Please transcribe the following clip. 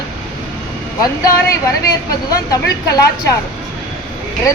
வந்தாரை வரவேற்பதுதான் தமிழ் கலாச்சாரம்.